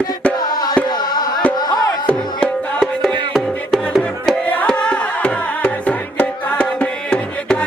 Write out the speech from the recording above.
लुटाया। संगतां ने इंज दा लुटिया, संगतां ने इंज दा।